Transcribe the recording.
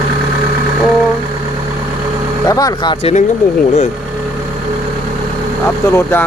โอ้ สายพานขาดเส้นหนึ่งยังบ่ฮู้เลย อับตรถยาง